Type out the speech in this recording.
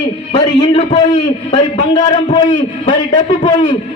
వారి ఇండ్లు పోయి, వారి బంగారం పోయి, వారి డబ్బు పోయి.